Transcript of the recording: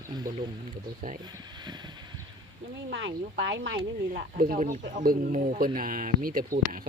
มันบ่ลงมันก็บ่ใส่ ยังไม่ใหม่อยู่ปลายใหม่นี่นี่ล่ะ เบิ่งเพิ่นเบิ่งหมู่เพิ่นน่ะมีแต่ผู้หน้า